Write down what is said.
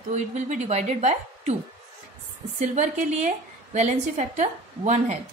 तो it will be divided by 2। Silver के लिए वैलेंसी फैक्टर 1 है।